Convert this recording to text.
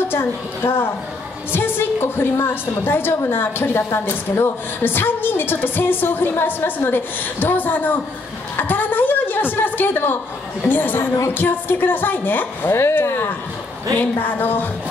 ちゃんが扇子1個振り回しても大丈夫な距離だったんですけど、3人でちょっと扇子を振り回しますので、どうぞ当たらないようにはしますけれども、皆さんお気をつけくださいね。じゃあメンバーの。